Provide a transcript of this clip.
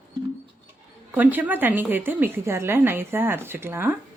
கொஞ்சமாக தண்ணி சேர்த்து மிக்சி ஜாரில் நைஸாக அரைச்சிக்கலாம்.